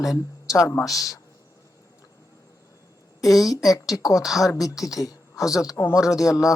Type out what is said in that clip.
4 মাস। এই একটি কথার ভিত্তিতে হযরত ওমর রাদিয়াল্লাহু।